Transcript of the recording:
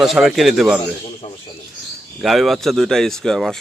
সাপেক্ষে নিতে পারবে। কোনো সমস্যা নেই। গাভী বাচ্চা দুইটা স্কোয়ার।